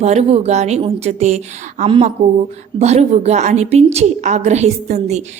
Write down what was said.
బరువుగాని ఉంచితే అమ్మకు బరువుగా అనిపించి ఆగ్రహిస్తుంది.